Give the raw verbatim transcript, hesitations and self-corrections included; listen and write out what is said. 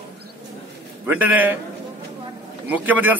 వెంటనే ముఖ్యమంత్రి గారు.